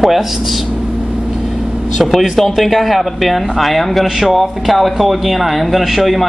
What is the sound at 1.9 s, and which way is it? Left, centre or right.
Speech, centre.